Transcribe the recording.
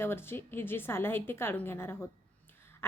वरची ही जी साल आहे ती काढून घेणार आहोत.